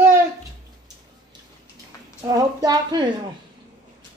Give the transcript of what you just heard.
I hope y'all can.